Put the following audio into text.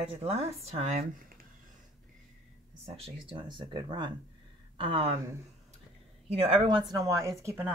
I did last time, this actually, he's doing this a good run. You know, every once in a while, you have to keep an